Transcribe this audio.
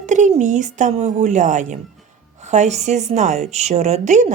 Міста ми гуляєм. Хай всі знають, що родина.